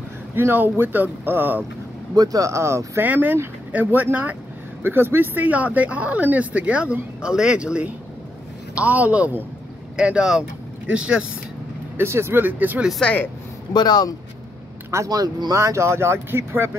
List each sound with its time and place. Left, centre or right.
0.4 s speech: right
2.1 s speech: right
2.5 s speech: right
3.0 s speech: right; by 11.2 s centre
12.0 s speech: right
13.0 s speech: left
15.0 s speech: right